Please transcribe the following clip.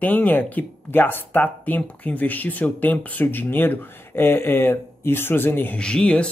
tenha que gastar tempo, que investir seu tempo, seu dinheiro e suas energias.